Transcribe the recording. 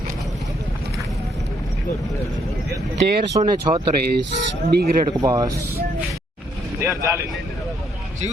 1336, B grade કપાસ. 1340.